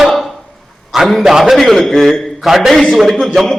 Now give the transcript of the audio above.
அந்த அகதிகளுக்கு கடைசி வரைக்கும் ஜம்மு.